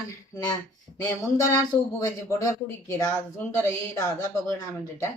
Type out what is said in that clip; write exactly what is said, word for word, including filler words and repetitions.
நான் முந்த நாள் சூப்பு வச்சு போட்டு குடிக்கிறா, அது சுந்தர இயலாது, அப்போ வேணாம்ன்ட்டுட்டேன்.